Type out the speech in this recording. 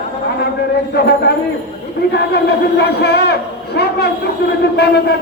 আমাদের এক দফা দাবি, বিকাশের মেসেঞ্জার সহ সকল চুক্তিভিত্তিক কর্মচারী।